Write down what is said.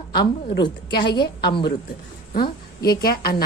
अमृत। क्या है ये? अमृत। हाँ, ये क्या है?